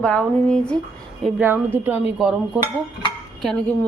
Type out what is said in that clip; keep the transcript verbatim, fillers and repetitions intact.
Brownie নিয়েছি, এই brownie দুটো আমি গরম করব, কেন কি।